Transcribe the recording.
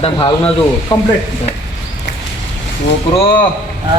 તમે ફાળું ના જુઓ. કમ્પ્લીટ. છોકરો.